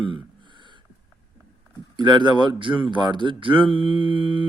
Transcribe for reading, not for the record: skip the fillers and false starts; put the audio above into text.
İleride var. Cüm vardı. Cüm.